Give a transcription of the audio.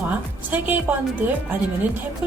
세계관들 아니면은.